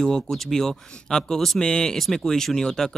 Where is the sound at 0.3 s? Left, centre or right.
Centre.